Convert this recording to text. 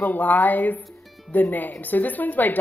Belies the name. So this one's by